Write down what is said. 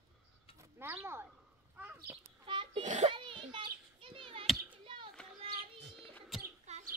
ماما.